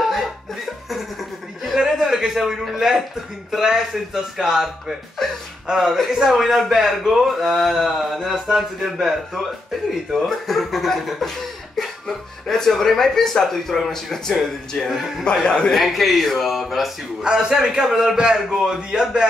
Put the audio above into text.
Vi chiederete perché siamo in un letto in tre senza scarpe. Allora, perché siamo in albergo, nella stanza di Alberto. Hai capito? No, ragazzi, avrei mai pensato di trovare una situazione del genere. Neanche io, ve l'assicuro. Allora, siamo in camera d'albergo di Alberto.